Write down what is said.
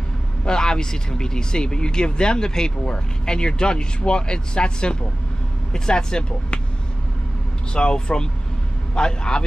Well, obviously it's going to be DC, but you give them the paperwork and you're done. You just walk. It's that simple. It's that simple. So from, obviously,